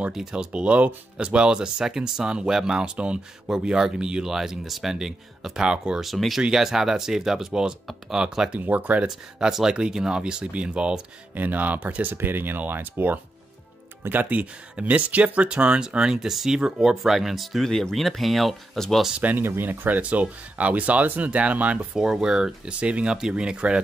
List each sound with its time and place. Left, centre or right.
0.1 s speech: centre
0.5 s speech: right
6.0 s speech: centre
8.5 s speech: right
9.0 s speech: centre
11.3 s speech: right; by 19.0 s centre
19.3 s speech: right
21.9 s speech: centre